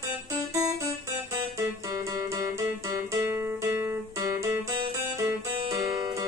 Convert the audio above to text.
(no speech)